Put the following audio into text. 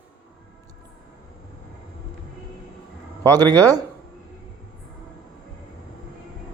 பார்க்குறீங்க.